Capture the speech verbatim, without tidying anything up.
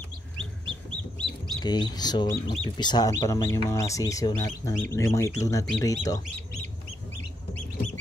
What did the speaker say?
Okay, so magpipisaan pa naman yung mga sisiw natin, yung mga itlog natin rito.